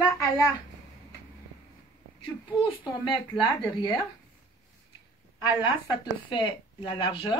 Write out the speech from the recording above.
Là, à là, tu pousses ton mètre là derrière. À là, ça te fait la largeur.